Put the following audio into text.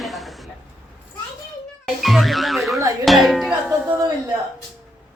കത്തത്തില്ല. Light കത്തുന്ന balloon. അയ്യോ, light കത്തത്തതുമില്ല.